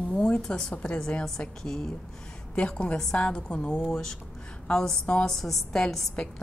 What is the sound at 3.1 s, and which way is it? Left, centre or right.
Speech, left.